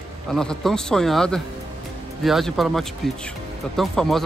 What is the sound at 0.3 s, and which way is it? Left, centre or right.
Speech, centre.